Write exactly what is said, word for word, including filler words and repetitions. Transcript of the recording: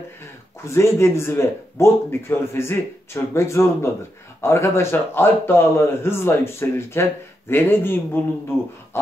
Kuzey Denizi ve Botni Körfezi çökmek zorundadır. Arkadaşlar, Alp Dağları hızla yükselirken Venedik'in bulunduğu